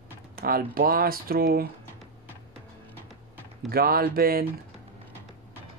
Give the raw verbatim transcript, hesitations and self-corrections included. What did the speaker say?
Albastru, galben.